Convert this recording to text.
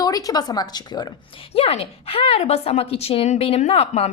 Doğru iki basamak çıkıyorum. Yani her basamak için benim ne yapmam